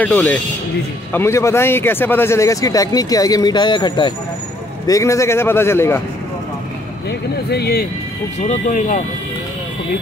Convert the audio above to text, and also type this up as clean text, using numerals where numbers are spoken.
टोले। जी जी। अब मुझे पता है ये कैसे पता चलेगा, इसकी टेक्निक क्या है कि मीठा है या खट्टा है, देखने से कैसे पता चलेगा? देखने से ये खूबसूरत होएगा।